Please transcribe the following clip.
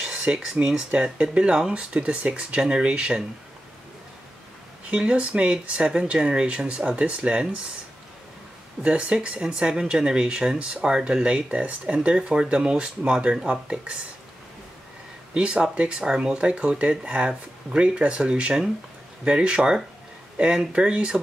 6 means that it belongs to the 6th generation. Helios made 7 generations of this lens. The 6th and 7th generations are the latest and therefore the most modern optics. These optics are multi-coated, have great resolution, very sharp, and very usable.